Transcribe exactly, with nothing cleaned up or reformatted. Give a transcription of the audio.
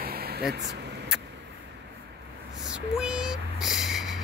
That's sweet.